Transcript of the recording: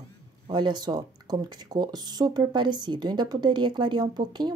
Olha só como que ficou super parecido. Eu ainda poderia clarear um pouquinho.